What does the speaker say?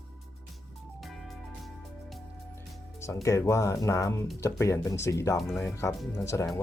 สังเกตว่าน้ำจะเปลี่ยนเป็นสีดำเลยนะครับนั่นแสดง